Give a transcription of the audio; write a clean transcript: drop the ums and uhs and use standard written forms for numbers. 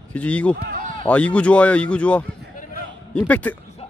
기주 2구. 아, 2구 좋아요. 2구 좋아. 임팩트.